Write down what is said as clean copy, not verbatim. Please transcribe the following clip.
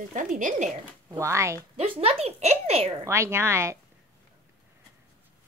There's nothing in there. Why? There's nothing in there. Why not?